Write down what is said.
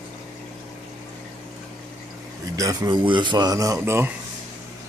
We definitely will find out though.